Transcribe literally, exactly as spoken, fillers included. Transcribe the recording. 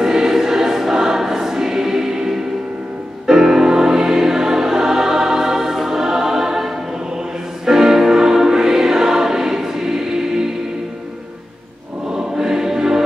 Is just fantasy.